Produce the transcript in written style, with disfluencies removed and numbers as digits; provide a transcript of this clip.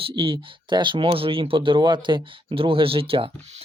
І теж можу їм подарувати друге життя.